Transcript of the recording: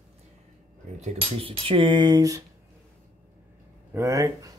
You're gonna take a piece of cheese, right?